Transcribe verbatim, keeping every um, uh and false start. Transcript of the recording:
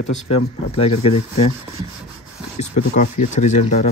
तो इस पर हम अप्लाई करके देखते हैं। इस पर तो काफ़ी अच्छा रिजल्ट आ रहा है।